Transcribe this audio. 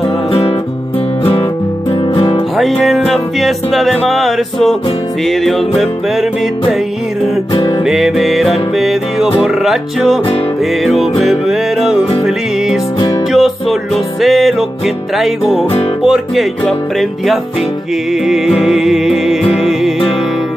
Ay, en la fiesta de marzo, si Dios me permite ir, me verán medio borracho, pero me verán feliz. Yo solo sé lo que traigo, porque yo aprendí a fingir.